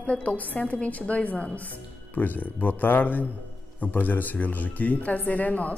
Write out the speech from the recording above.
Completou 122 anos. Pois é, boa tarde, é um prazer recebê-los aqui. Prazer é nosso.